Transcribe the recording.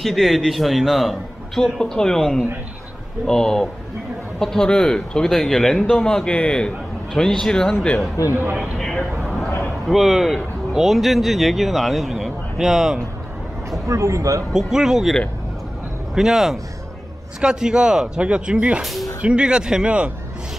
Limited edition이나 투어 퍼터용 퍼터를 저기다 이게 랜덤하게 전시를 한대요. 그럼 그걸 언젠지 얘기는 안 해주네요. 그냥 복불복인가요? 복불복이래. 그냥 스카티가 자기가 준비가 되면.